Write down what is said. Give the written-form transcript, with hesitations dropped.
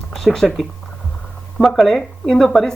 ಶಿಕ್ಷಕಿ: ಮಕ್ಕಳೇ, ಇಂದು ಪರಿಸರ.